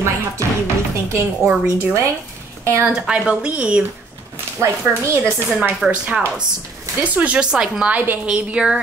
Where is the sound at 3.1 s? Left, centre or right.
Right.